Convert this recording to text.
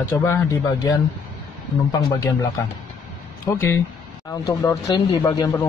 Coba di bagian penumpang bagian belakang. Oke. Nah, untuk door trim di bagian